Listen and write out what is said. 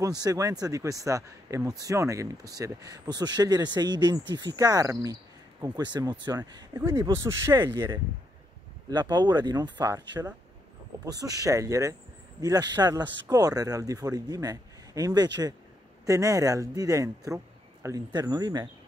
Conseguenza di questa emozione che mi possiede. Posso scegliere se identificarmi con questa emozione e quindi posso scegliere la paura di non farcela o posso scegliere di lasciarla scorrere al di fuori di me e invece tenere al di dentro, all'interno di me,